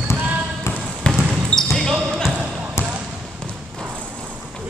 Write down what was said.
There you go.